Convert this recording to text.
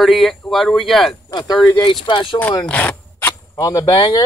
What do we get? A 30-day special and on the banger.